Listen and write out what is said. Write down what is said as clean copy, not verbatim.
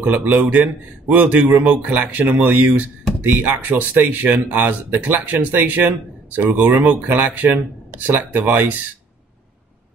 Uploading. We'll do remote collection and we'll use the actual station as the collection station. So we'll go remote collection, select device.